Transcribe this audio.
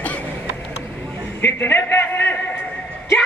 इतने पैसे? क्या?